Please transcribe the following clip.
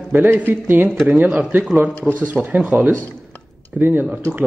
بلاقي فيه اتنين cranial articular process واضحين خالص، cranial articular.